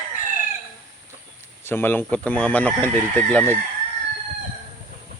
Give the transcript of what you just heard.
So malungkot ng mga manok yan dahil tiglamig.